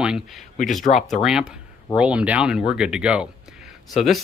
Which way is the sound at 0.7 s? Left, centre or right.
Centre.